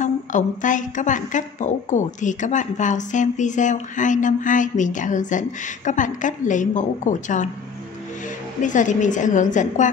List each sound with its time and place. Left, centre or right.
0.0 s a woman's voice: left
8.6 s a woman's voice: left